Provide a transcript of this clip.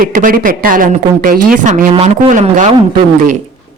పెట్టుబడి పెట్టాలనుకుంటే ఈ సమయం అనుకూలంగా ఉంటుంది.